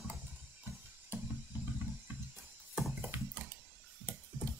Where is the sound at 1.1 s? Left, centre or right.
Right.